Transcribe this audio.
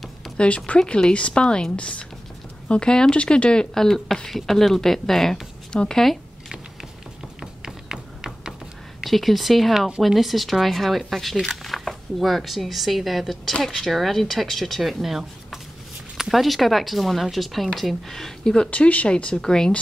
Those prickly spines. Okay, I'm just going to do a little bit there. Okay. So you can see how, when this is dry, how it actually works. And you see there the texture, adding texture to it now. If I just go back to the one that I was just painting, you've got two shades of green.